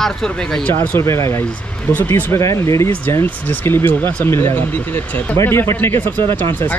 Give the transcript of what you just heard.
400 रुपये का ये। 400 रुपये का है गाइस, 230 रुपये का है। लेडीज़ जेंट्स जिसके लिए भी होगा सब मिल जाएगा आपको। अच्छा है। बट ये फटने के सबसे ज़्यादा चांस है।